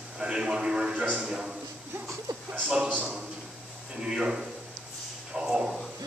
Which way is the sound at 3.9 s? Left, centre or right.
Right.